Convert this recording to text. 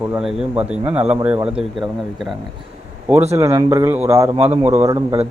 சூழ்நிலையிலையும் பார்த்திங்கன்னா நல்ல முறையாக வளர்த்து விற்கிறவங்க விற்கிறாங்க. ஒரு சில நண்பர்கள் ஒரு 6 மாதம் ஒரு வருடம் கழித்து.